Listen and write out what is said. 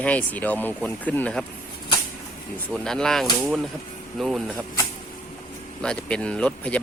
ให้สีดอมงคลขึ้นนะครับ อยู่โซนด้านล่างนู้นนะครับ นู่นนะครับ น่าจะเป็นรถพยา